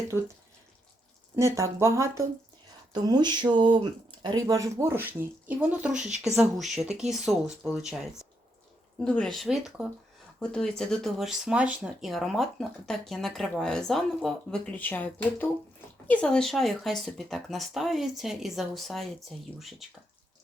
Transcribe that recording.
Тут не так багато, тому що риба ж в борошні, і воно трошечки загущує, такий соус виходить. Дуже швидко готується, до того ж смачно і ароматно. Так я накриваю заново, виключаю плиту і залишаю, хай собі так настаюється і загусається юшечка.